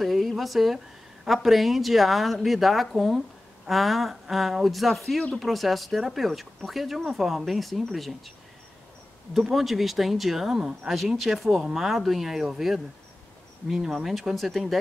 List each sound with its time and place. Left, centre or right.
0.0 s a sound: centre
1.2 s speech: centre
9.3 s speech: centre
10.6 s speech: centre
10.9 s speech: centre